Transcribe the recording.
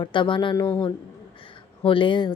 ভর্তা বানানো হলে।